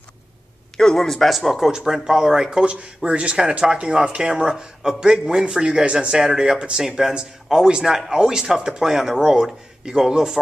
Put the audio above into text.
Here with women's basketball coach Brent Pollari. Coach, we were just kind of talking off camera. A big win for you guys on Saturday up at St. Ben's. Always tough to play on the road. You go a little far.